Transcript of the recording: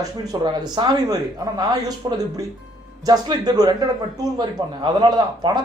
லட்சுமின்னு சொல்கிறாங்க, அது சாமி மாதிரி. ஆனால் நான் யூஸ் பண்ணது எப்படி? Just like that, ஒரு என்டர்டைன்மெண்ட் டூல் மாதிரி பண்ணேன். அதனால தான் பணம்.